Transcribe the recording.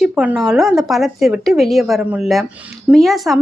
பண்ணாலும் அந்த பழத்தை விட்டு வெளியே வர முடியல. மியா.